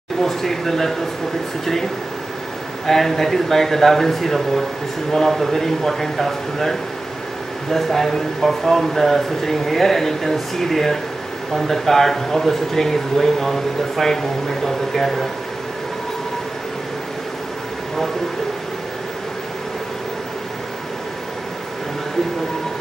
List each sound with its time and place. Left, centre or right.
0.2 s speech: centre
2.9 s speech: centre